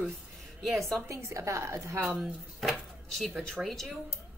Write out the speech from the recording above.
Yeah, something's about how she betrayed you.